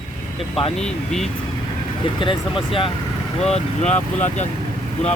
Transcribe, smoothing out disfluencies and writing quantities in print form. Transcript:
ते पाणी, वीज, शेतकऱ्याची समस्या व जुना पुलाच्या जुना.